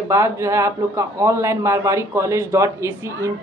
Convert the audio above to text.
बाद जो है आप लोग का online marwaricollege.ac.in।